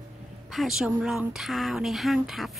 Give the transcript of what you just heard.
พาชมรองเท้าในห้างทับ